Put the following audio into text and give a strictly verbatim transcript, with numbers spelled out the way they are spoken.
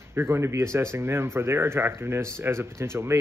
You're going to be assessing them for their attractiveness as a potential mate.